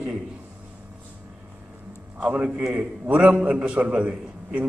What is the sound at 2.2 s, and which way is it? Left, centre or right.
A man's voice, centre.